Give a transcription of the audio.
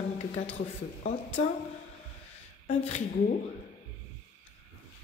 4 feux haute, un frigo.